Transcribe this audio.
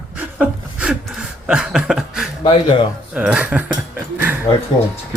맛있어요. 맛있고.